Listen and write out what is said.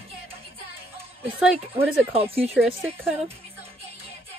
It's like, what is it called? Futuristic, kind of?